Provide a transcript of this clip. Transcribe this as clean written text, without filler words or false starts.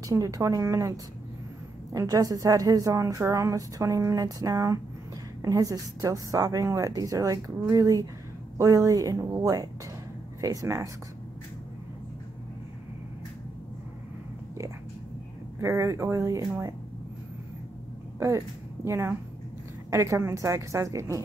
15 to 20 minutes, and Jess has had his on for almost 20 minutes now, and his is still sopping wet. These are like really oily and wet face masks. Yeah, very oily and wet. But, you know, I had to come inside because I was getting